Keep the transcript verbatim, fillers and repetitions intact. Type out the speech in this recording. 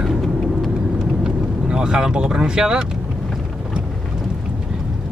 Una bajada un poco pronunciada.